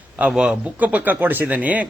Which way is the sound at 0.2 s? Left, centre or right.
Centre.